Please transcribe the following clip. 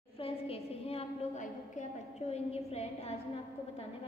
Friends, कैसे हैं आप लोग? I hope कि आप अच्छे होंगे। फ्रेंड, आज मैं आपको बताने